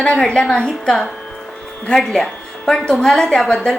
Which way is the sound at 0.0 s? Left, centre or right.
Centre.